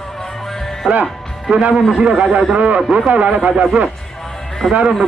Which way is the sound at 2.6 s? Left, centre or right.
Right.